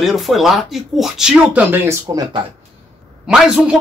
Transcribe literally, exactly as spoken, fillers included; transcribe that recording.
Foi lá e curtiu também esse comentário. Mais um